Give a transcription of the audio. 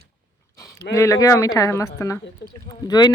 જોઈ લો કેવા મીઠા છે મસ્તના જોઈને.